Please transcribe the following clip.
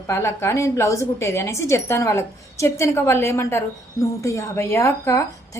రూపాయలు అక్క నేను బ్లౌజ్ కుట్టేది అనేసి చెప్తాను వాళ్ళకు. చెప్తే వాళ్ళు ఏమంటారు, 150 అక్క.